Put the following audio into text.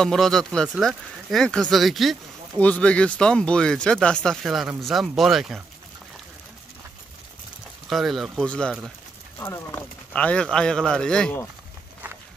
Murojaat qilasizlar. Eng qizig'iki, O'zbekiston bo'yicha dastavkalarimiz ham bor ekan. Qaranglar qo'zilarni. Ayiq ayiqlari, ey.